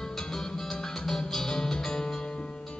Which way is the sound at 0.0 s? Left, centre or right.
Centre.